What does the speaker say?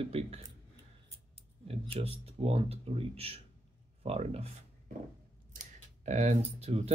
Pick, it just won't reach far enough. And to